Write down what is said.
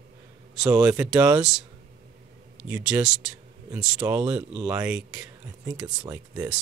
So if it does, you just install it like, I think it's like this.